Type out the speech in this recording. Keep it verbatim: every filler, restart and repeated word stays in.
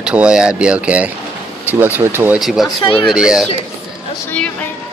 Toy, I'd be okay. Two bucks for a toy, two bucks for a video. I'll show you my.